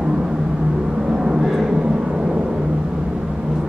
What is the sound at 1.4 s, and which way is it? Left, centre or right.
Vehicle, centre.